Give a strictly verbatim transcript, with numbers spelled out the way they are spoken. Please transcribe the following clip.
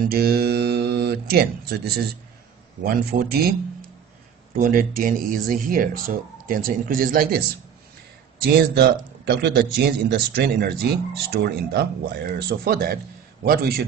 ten. So this is one forty, two hundred ten is here. So tension increases like this. Change the calculate the change in the strain energy stored in the wire. So for that, what we should